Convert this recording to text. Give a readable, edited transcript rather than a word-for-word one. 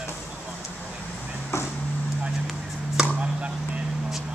That a lot of left hand.